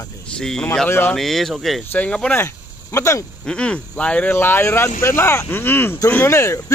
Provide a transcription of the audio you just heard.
Siap, Bang Anis, oke. Sing apa neh? Meteng. Lahir-lahiran penak. Dungane.